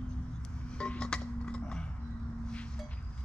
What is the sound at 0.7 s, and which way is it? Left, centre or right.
Music, centre.